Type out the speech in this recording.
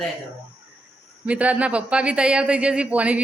મિત્રાજના પપ્પા બી તૈયાર થઈ જશે પોણી.